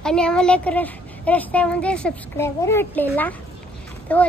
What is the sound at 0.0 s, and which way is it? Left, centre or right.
A woman's voice, centre.